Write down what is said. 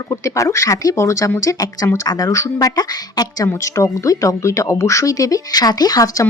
করতে পারো। সাথে বড় চামচের 1 চামচ আদা রসুন বাটা, 1 চামচ টক দই, টক দইটা অবশ্যই দেবে, সাথে হাফ চামচ।